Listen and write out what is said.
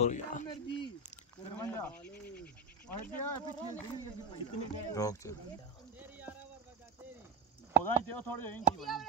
روک چا۔